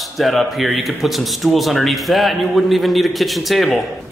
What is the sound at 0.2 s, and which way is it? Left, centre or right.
Speech, centre.